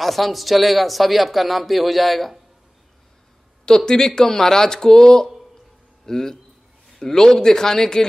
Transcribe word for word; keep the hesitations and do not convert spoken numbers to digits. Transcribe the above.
आसान से चलेगा, सभी आपका नाम पे हो जाएगा। तो त्रिविक्रम महाराज को लोभ दिखाने के।